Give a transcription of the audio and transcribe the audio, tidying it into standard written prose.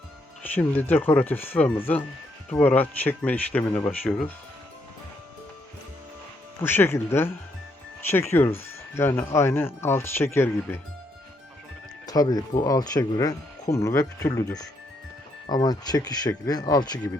Şimdi dekoratif sıvamızı duvara çekme işlemine başlıyoruz. Bu şekilde çekiyoruz. Yani aynı alçı çeker gibi. Tabi bu alçıya göre kumlu ve pütürlüdür. Ama çekiş şekli alçı gibi.